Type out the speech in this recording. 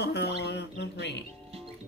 Me.